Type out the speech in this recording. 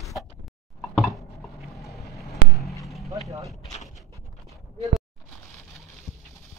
बस यार।